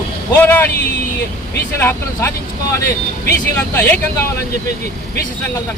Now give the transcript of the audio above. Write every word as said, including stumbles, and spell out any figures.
పోరాడి బీసీల హక్కులను సాధించుకోవాలి, బీసీలంతా ఏకం కావాలని చెప్పేసి బీసీ సంఘాల.